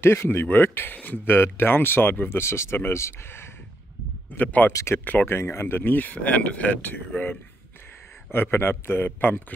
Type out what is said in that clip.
Definitely worked. The downside with the system is the pipes kept clogging underneath, and I've had to open up the pump.